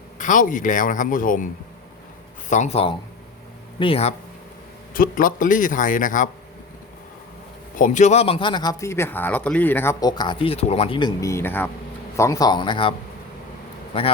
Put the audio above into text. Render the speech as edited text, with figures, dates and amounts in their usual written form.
เข้าอีกแล้วนะครับผู้ชม22นี่ครับ ชุดลอตเตอรี่ไทยนะครับ ผมเชื่อว่าบางท่านนะครับ ที่ไปหาลอตเตอรี่นะครับ โอกาสที่จะถูกรางวัลที่1มีนะครับ22นะครับ